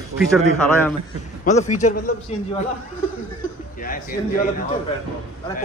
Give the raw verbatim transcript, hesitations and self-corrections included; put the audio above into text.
Feature दिखा रहा है हमें, मतलब फीचर मतलब C N G वाला, C N G वाला फीचर।